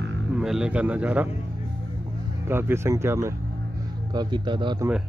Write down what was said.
मेले का नज़ारा, काफ़ी संख्या में, काफ़ी तादाद में।